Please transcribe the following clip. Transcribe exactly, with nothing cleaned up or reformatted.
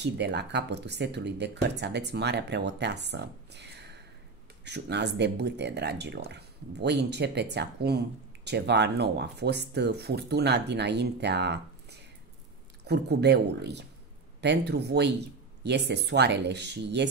De la capătul setului de cărți aveți Marea Preoteasă și un as de bâte, dragilor. Voi începeți acum ceva nou. A fost furtuna dinaintea curcubeului. Pentru voi iese soarele și iese.